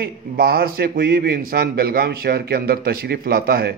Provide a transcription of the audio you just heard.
बाहर से कोई भी इंसान बेलगाम शहर के अंदर तशरीफ़ लाता है।